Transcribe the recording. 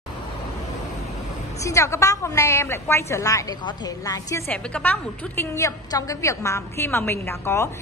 Xin chào các bác, hôm nay em lại quay trở lại để có thể là chia sẻ với các bác một chút kinh nghiệm trong cái việc mà khi mà mình đã có.